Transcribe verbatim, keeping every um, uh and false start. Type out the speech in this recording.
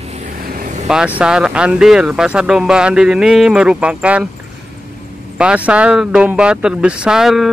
Pasar Andir. Pasar Domba Andir ini merupakan pasar domba terbesar.